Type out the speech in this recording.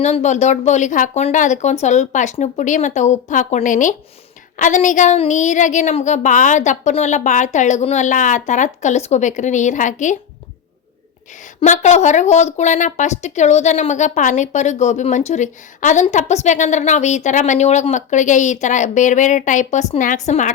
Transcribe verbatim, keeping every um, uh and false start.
ಇನ್ನೊಂದು ಬೌಲ್, ದೊಡ್ಡ ಬೌಲಿಗೆ ಹಾಕ್ಕೊಂಡು ಅದಕ್ಕೆ ಒಂದು ಸ್ವಲ್ಪ ಅರ್ಶಿನ ಪುಡಿ ಮತ್ತು ಉಪ್ಪು ಹಾಕ್ಕೊಂಡೇನಿ. ಅದನ್ನೀಗ ನೀರಾಗೆ ನಮ್ಗೆ ಭಾಳ ದಪ್ಪನೂ ಅಲ್ಲ, ಭಾಳ ತೆಳ್ಳಗೂ ಅಲ್ಲ, ಆ ಥರ ಕಲಸ್ಕೋಬೇಕ್ರಿ ನೀರು ಹಾಕಿ. ಮಕ್ಕಳು ಹೊರಗೆ ಹೋದ ಕೂಡ ನಾ ಫಸ್ಟ್ ಕೇಳೋದ ನಮಗೆ ಪಾನಿಪುರಿ, ಗೋಬಿ ಮಂಚೂರಿ. ಅದನ್ನು ತಪ್ಪಿಸ್ಬೇಕಂದ್ರೆ ನಾವು ಈ ಥರ ಮನೆಯೊಳಗೆ ಮಕ್ಕಳಿಗೆ ಈ ಥರ ಬೇರೆ ಬೇರೆ ಟೈಪ್ ಸ್ನ್ಯಾಕ್ಸ್ ಮಾಡಿ.